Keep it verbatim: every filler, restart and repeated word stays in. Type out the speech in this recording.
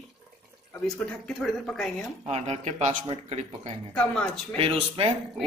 अब इसको ढक के थोड़ी देर पकाएंगे हम। हाँ, ढक के पाँच मिनट करीब पकाएंगे कम आंच में। फिर उसमें।